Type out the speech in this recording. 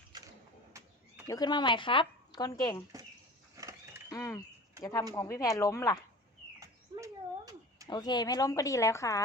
ยกขึ้นมาใหม่ครับคนเก่ง อย่าทำของพี่แพรล้มล่ะ ไม่ล้ม โอเค ไม่ล้มก็ดีแล้วค่ะ